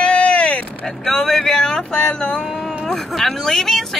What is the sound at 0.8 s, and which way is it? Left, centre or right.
Speech, centre.